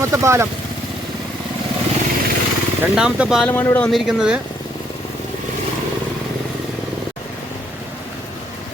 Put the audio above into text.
പാലം, രണ്ടാമത്തെ പാലമാണ് ഇവിടെ വന്നിരിക്കുന്നത്.